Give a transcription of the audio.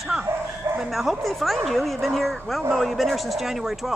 Huh? But I hope they find you. You've been here, well, no, you've been here since January 12th.